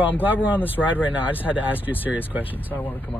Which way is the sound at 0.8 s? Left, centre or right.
Centre.